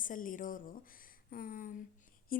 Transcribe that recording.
ಅಲ್ಲಿರೋರು.